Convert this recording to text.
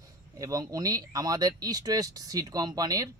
এবং উনি আমাদের east West seed কোম্পানির।